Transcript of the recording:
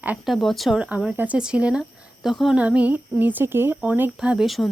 একটা বছর আমার কাছে ছিলে না, তখন আমি নিজেকে অনেকভাবে।